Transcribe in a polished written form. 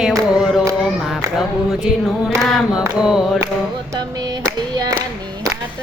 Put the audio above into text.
ઓરો માં પ્રભુજીનું નામ બોલો. તમે હૈયાની હાટ.